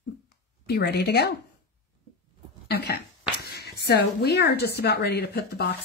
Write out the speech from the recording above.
be ready to go. Okay, so we are just about ready to put the box